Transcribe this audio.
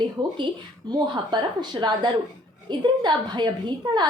ಹೋಗಿ ಮೋಹ ಪರವಶರಾದರು. ಇದರಿಂದ ಭಯಭೀತಳಾದ.